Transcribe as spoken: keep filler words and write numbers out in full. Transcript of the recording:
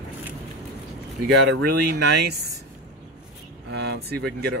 We got a really nice, uh, let's see if I can get it.